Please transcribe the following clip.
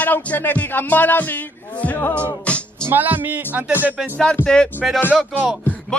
Aunque me digan mal a mí. Mal a mí, antes de pensarte, pero loco, voy.